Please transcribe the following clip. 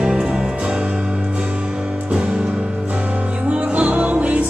You are always.